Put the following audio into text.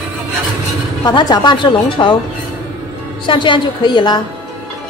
把它搅拌至浓稠，像这样就可以了。